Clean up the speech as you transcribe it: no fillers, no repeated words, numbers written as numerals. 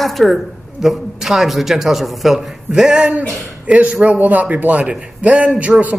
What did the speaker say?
After the times the Gentiles are fulfilled, then Israel will not be blinded. Then Jerusalem